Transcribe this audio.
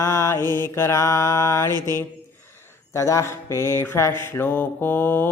एकराळिति। ततः पेश श्लोको।